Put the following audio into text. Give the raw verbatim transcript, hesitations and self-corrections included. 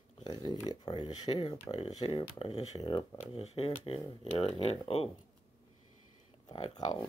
I think you get prizes here, prizes here, prizes here, prizes here, here, here, and here. Oh, five columns.